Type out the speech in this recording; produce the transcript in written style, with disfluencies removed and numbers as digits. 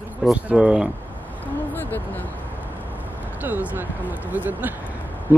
Просто... Кому выгодно? Кто его знает, кому это выгодно?